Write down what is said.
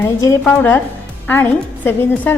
जिरे पावडर आणि चवीनुसार.